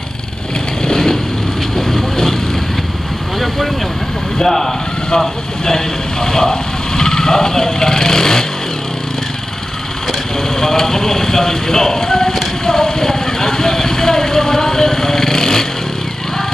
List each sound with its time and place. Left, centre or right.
0.8 s vehicle: left
4.4 s speech: centre
10.5 s vehicle: centre